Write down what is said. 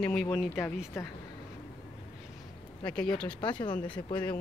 Tiene muy bonita vista. Aquí hay otro espacio donde se puede